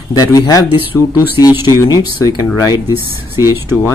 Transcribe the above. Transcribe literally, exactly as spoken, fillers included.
That we have these two, two C H two units, so you can write this C H two one.